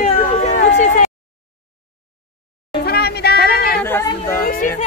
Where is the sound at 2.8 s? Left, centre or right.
Left.